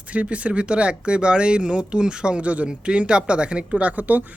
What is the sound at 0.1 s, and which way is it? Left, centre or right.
Speech, right.